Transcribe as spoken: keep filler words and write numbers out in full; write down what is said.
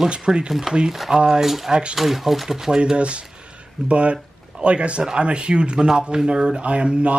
Looks pretty complete. I actually hope to play this, but like I said, I'm a huge Monopoly nerd. I am not.